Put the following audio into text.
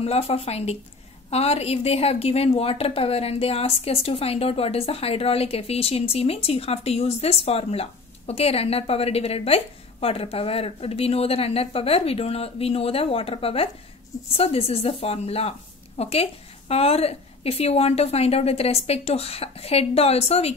For finding. Or if they have given water power and they ask us to find out what is the hydraulic efficiency, means you have to use this formula. Okay, runner power divided by water power. We know the runner power, we don't know, we know the water power. So this is the formula. Okay, or if you want to find out with respect to head also, we